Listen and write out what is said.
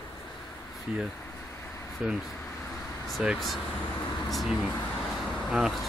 4, 5, 6, 7, 8.